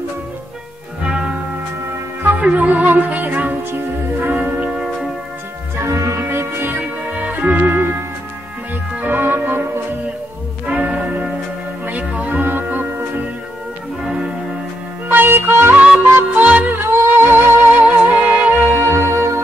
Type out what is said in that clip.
เขาลวงให้เราเชื่อ เจ็บจำไปเพียงหน ไม่ขอพบคนลวง ไม่ขอพบคนลวง ไม่ขอพบคนลวง